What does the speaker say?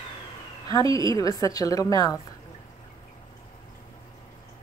How do you eat it with such a little mouth?